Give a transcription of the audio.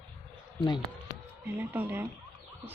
नहीं। Nai tong de.